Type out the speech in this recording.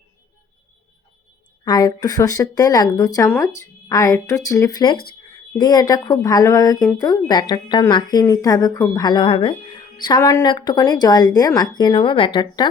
আর একটু সর্ষের তেল 1-2 চামচ, আর একটু চিলি ফ্লেক্স দিয়ে এটা খুব ভালোভাবে কিন্তু ব্যাটারটা মাখিয়ে নিতে হবে খুব ভালোভাবে। সামান্য একটুখানি জল দিয়ে মাখিয়ে নেবো ব্যাটারটা।